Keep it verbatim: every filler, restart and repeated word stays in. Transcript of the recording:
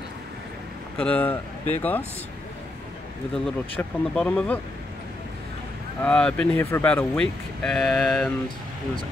Got a beer glass with a little chip on the bottom of it. Uh, I've been here for about a week and it was